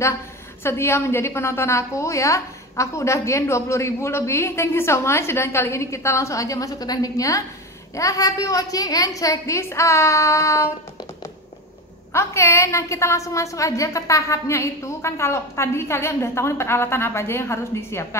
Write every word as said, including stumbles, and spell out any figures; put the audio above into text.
Setia menjadi penonton aku ya. Aku udah gain dua puluh ribu lebih. Thank you so much. Dan kali ini kita langsung aja masuk ke tekniknya. Ya, happy watching and check this out. Oke, nah kita langsung masuk aja ke tahapnya itu. Kan kalau tadi kalian udah tahu nih peralatan apa aja yang harus disiapkan.